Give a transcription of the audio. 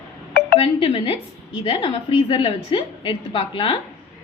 20 minutes இதை நம்ம ஃப்ரீசரில் வச்சு எடுத்து பார்க்கலாம்.